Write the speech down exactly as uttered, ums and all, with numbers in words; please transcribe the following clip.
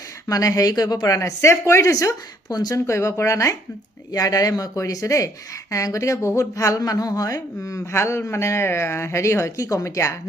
মানে হেৰি কৰিব পৰা নাই, ছেভ কৰি থৈছোঁ, ফোন চোন কৰিব পৰা নাই। ইয়াৰ দ্বাৰাই মই কৈ দিছোঁ দেই। গতিকে বহুত ভাল মানুহ হয়, ভাল মানে হেৰি হয়, কি ক'ম এতিয়া।